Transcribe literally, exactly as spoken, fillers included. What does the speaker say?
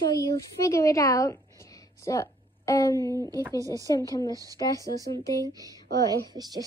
Sure you'll figure it out. So um, if it's a symptom of stress or something, or if it's just.